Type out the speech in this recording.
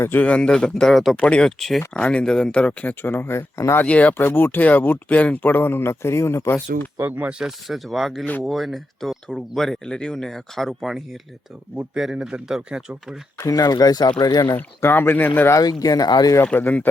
જો અંદર દંતારો તો પડ્યો જ છે, આની અંદર દંતારો ખેંચવાનો હોય. અને આ જે આપણે બૂટ છે, આ બૂટ પહેરીને પડવાનું ન કર્યું ને પાછું પગમાં સજ સજ વાગેલું હોય ને તો થોડુંક બરે, એટલે રહ્યું ને આ ખારું પાણી એટલે તો બૂટ પહેરીને દંતારો ખેંચવો પડે. ફિનાલ ગાઈસ, આપણે રહ્યા ને ગામડીની અંદર આવી ગયા ને આ રહ્યું આપણે દંતારો.